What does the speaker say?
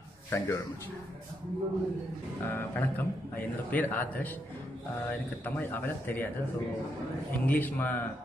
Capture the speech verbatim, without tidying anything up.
Thank you very much. வணக்கம், என்னோட பேர் ஆதர்ஷ். எனக்கு தமிழ் அவ்வளோ தெரியாது. ஸோ இங்கிலீஷ்மா.